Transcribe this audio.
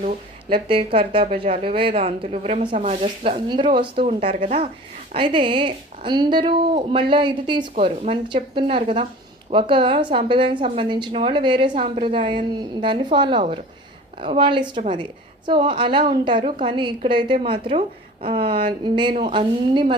లేకపోతే కర్దాబజాలు, వేదాంతులు, బ్రహ్మ సమాజస్తులు అందరూ వస్తూ ఉంటారు కదా. అయితే అందరూ మళ్ళీ ఇది తీసుకోరు. మనకి చెప్తున్నారు కదా, ఒక సాంప్రదాయానికి సంబంధించిన వాళ్ళు వేరే సాంప్రదాయం దాన్ని ఫాలో అవ్వరు, వాళ్ళ ఇష్టం అది. సో అలా ఉంటారు. కానీ ఇక్కడైతే మాత్రం నేను అన్ని.